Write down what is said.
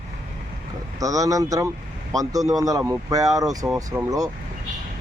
తదనంతరం 1936 సంవత్సరంలో.